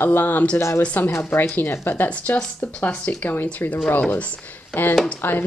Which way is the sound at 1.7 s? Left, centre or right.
Left.